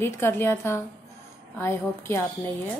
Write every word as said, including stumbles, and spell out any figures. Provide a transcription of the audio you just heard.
कर लिया था। I hope कि आपने ये।